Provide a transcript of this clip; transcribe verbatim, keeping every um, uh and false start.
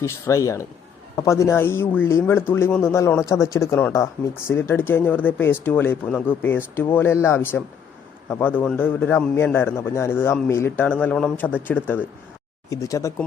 Fish fry ആണ്. അപ്പോൾ അതിനായി ഈ ഉള്ളിയും വെളുത്തുള്ളിയും ഒന്ന് നല്ലോണം ചതച്ചെടുക്കണം കേട്ടോ. മിക്സിയിലിട്ടടിച്ച് കഴിഞ്ഞാൽ വെറുതെ പേസ്റ്റ് പോലെ ഇപ്പോൾ നമുക്ക് പേസ്റ്റ് പോലെയല്ല ആവശ്യം. അപ്പോൾ അതുകൊണ്ട് ഇവിടെ ഒരു അമ്മ ഉണ്ടായിരുന്നു. അപ്പോൾ ഞാനിത് അമ്മിയിലിട്ടാണ് നല്ലോണം ചതച്ചെടുത്തത്. ഇത് ചതക്കും.